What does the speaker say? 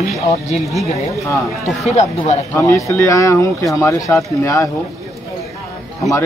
और जेल भी गए, हाँ। तो फिर आप दोबारा हम इसलिए आया हूँ कि हमारे साथ न्याय हो। हमारे।